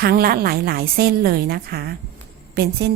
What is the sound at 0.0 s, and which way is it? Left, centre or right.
A woman's voice, right.